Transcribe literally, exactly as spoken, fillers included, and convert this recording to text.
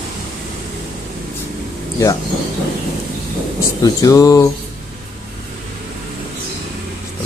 Ya, setuju.